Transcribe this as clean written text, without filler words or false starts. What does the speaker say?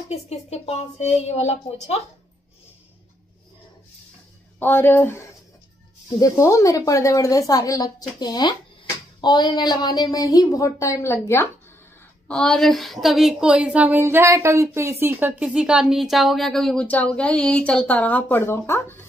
किस किस के पास है ये वाला पोछा। और देखो मेरे पर्दे वर्दे सारे लग चुके हैं और इन्हें लगाने में ही बहुत टाइम लग गया। और कभी कोई सा मिल जाए, कभी किसी का नीचा हो गया, कभी ऊंचा हो गया, यही चलता रहा पर्दों का।